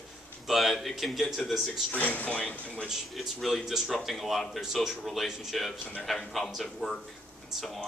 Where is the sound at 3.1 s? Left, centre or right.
Centre.